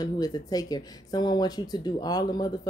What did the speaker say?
who is a taker. Someone wants you to do all the motherfucking